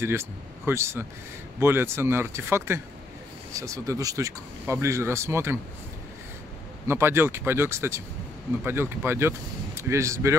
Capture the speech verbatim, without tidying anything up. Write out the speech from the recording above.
Интересно. Хочется более ценные артефакты. Сейчас вот эту штучку поближе рассмотрим. На поделке пойдет, кстати. На поделке пойдет. Вещь заберем.